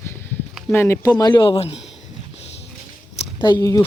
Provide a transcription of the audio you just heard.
У мене помальовані. Та ю.